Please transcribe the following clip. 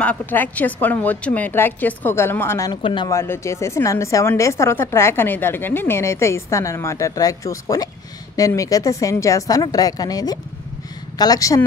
మాకు ట్రాక్ చేసుకోవడం వచ్చు, మేము ట్రాక్ చేసుకోగలము అని అనుకున్న వాళ్ళు వచ్చేసేసి నన్ను 7 డేస్ తర్వాత ట్రాక్ అనేది అడగండి, నేనైతే ఇస్తానన్నమాట. ట్రాక్ చూసుకొని నేను మీకైతే సెండ్ చేస్తాను ట్రాక్ అనేది. కలెక్షన్.